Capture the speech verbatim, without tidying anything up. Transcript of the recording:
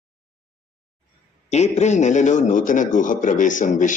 April నెలలో నూతన గృహ ప్రవేశం.